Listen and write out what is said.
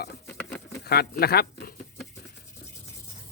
ขัดนะครับ